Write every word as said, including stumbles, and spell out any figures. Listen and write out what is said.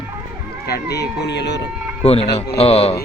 கட்டி கூனியல் வரும். கூனி. ஓ.